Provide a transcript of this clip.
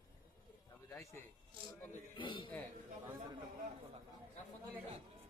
যাইছে। হ্যাঁ।